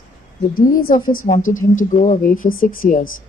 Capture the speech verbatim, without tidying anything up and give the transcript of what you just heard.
The D A's office wanted him to go away for six years.